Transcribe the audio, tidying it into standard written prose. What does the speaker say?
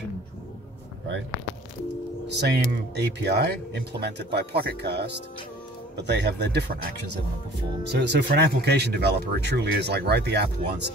Right? Same API implemented by PocketCast, but they have their different actions they want to perform. So for an application developer, it truly is like write the app once,